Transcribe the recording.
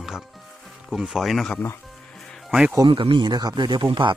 ครับ กุ้งฝอยเนาะครับเนาะ หอยขมก็มีนะครับเดี๋ยวผมพา